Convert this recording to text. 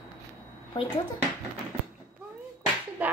Põe tudo? Põe a quantidade.